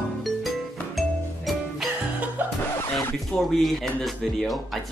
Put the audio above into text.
And before we end this video, I